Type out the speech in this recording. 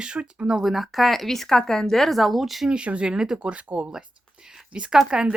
Пишуть в новинах: війська КНДР залучені, щоб звільнити Курську область. Війська КНДР.